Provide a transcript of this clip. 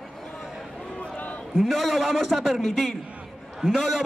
No lo vamos a permitir. No lo